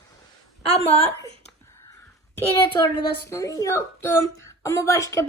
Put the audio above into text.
Ama pire torbasının yoktu. Ama başka.